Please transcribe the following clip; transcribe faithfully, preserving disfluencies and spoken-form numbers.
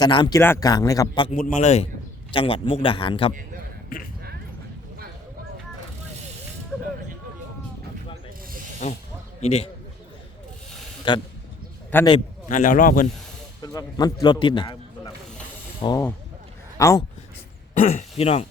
สนามกีฬากลางเลยครับ ปักหมุดมาเลย จังหวัดมุกดาหารครับ เอานี่ดิ ก็ ท่านได้นั่นแล้วรอเพิ่น มันรถติดน่ะ โอ้ เอา พี่น้อง